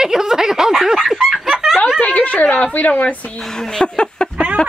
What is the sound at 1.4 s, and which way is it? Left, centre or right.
Snicker, centre.